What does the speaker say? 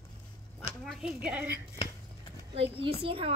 Wow, I'm working good. Like, you seen how